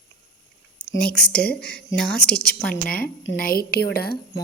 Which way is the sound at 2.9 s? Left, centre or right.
Left.